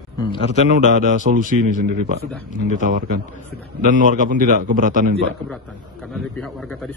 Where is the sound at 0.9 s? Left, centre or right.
Right.